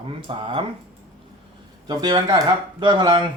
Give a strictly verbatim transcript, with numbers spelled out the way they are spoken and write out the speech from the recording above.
มสาม โจมตี vanguard ครับ ด้วยพลัง